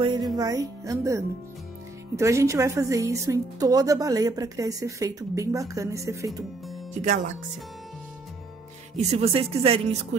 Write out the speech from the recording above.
Ele vai andando. Então, a gente vai fazer isso em toda a baleia para criar esse efeito bem bacana, esse efeito de galáxia. E se vocês quiserem